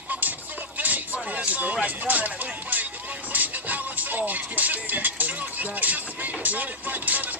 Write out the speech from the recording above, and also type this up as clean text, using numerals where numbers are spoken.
This is the right kind, I think. Oh, it's getting bigger.